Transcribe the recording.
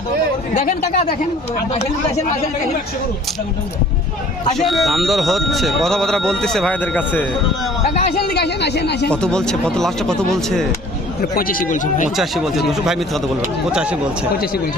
দেখেন কাকা, দেখেন, আসেন আসেন আসেন আসেন। দাম দর হচ্ছে, কথাবার্তা বলতেছে ভাইদের কাছে। কাকা আসেন এদিকে, আসেন আসেন আসেন। কত বলছে? কত লাস্টে কত বলছে? 85 বলছে ভাই। 85 বলছে। দর্শক ভাই মিথ্যা কথা বলবেন, 85 বলছে। 85 বলছে।